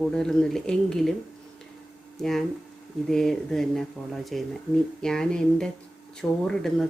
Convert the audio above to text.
കൂടുതലൊന്നുമില്ല. എങ്കിലും ഞാൻ ഇത് തന്നെ ഫോളോ ചെയ്യുന്നത്. ഇനി ഞാൻ എന്റെ ചോറിടുന്ന.